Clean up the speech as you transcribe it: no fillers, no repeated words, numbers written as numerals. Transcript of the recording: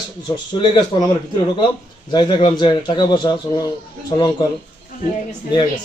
চলে গেছে। তখন আমরা ভিতরে ঢুকলাম, যাই দেখলাম যে টাকা পয়সা স্বর্ণালঙ্কার নিয়ে গেছে।